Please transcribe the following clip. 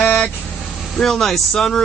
Real nice sunroof.